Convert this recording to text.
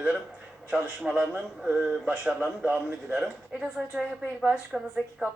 Ederim. Çalışmalarının başarılarının devamını dilerim. Elazığ CHP İl Başkanı Zeki